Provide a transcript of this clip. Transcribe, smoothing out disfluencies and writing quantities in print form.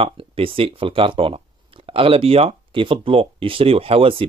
PC في الكارطونه. الأغلبية كيفضلوا يشريو حواسب.